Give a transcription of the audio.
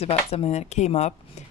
About something that came up.